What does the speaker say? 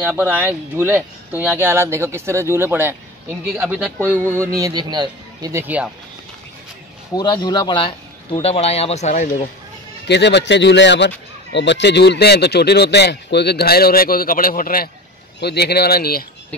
यहाँ पर आए झूले तो यहाँ के हालात देखो किस तरह झूले पड़े हैं, इनकी अभी तक कोई वो नहीं है देखने। ये देखिए आप, पूरा झूला पड़ा है, टूटा पड़ा है यहाँ पर सारा। ये देखो कैसे बच्चे झूले यहाँ पर, और बच्चे झूलते हैं तो चोटिल होते हैं, कोई के घायल हो रहे हैं, कोई के कपड़े फट रहे हैं, कोई देखने वाला नहीं है।